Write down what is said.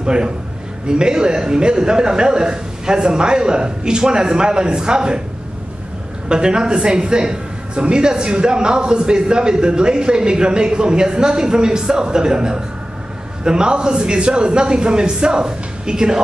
Borei Olam. Mimele, David HaMelech has a maila. Each one has a maila in his chaver, but they're not the same thing. So Midas Yehuda Malchus Beis David, the Leitlei Migramei Klum. He has nothing from himself, David HaMelech. The Malchus of Yisrael is nothing from himself. He can